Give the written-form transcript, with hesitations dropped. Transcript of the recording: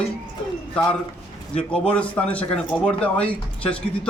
তার যে কবরস্থানে সেখানে কবর দেওয়া হয় শেষকৃতিত।